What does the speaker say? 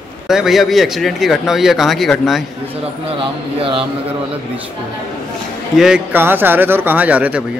भैया अभी एक्सीडेंट की घटना हुई है, कहाँ की घटना है? ये सर अपना रामनगर वाला ब्रिज पे। ये कहाँ से आ रहे थे और कहाँ जा रहे थे भैया?